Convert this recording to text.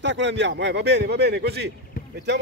Ostacolo andiamo, va bene, così. Mettiamo.